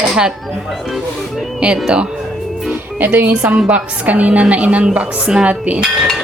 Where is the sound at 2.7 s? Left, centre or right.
Right.